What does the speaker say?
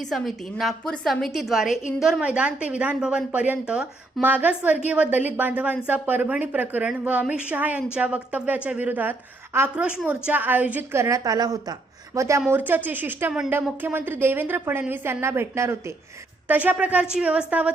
समिती नागपूर समितीद्वारे इंदोर मैदान ते विधानभवन पर्यंत मागासवर्गीय व दलित बांधवांचा परभणी प्रकरण व अमित शहा यांच्या वक्तव्याच्या विरोधात आक्रोश मोर्चा आयोजित करण्यात आला होता व त्या मोर्चाचे शिष्टमंडळ मुख्यमंत्री देवेंद्र फडणवीस यांना भेटणार होते. तशा प्रकारची व्यवस्था व